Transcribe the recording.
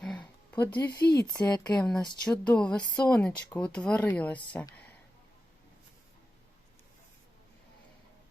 Подивіться, яке в нас чудове сонечко утворилося.